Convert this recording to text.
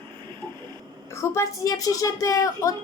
Chłopacy, ja przyczepę od